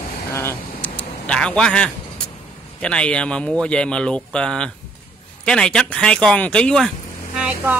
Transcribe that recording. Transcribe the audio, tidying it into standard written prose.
Đã quá ha. Cái này mà mua về mà luộc, cái này chắc hai con ký quá. Hai con.